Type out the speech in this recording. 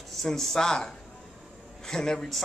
Sensai. And every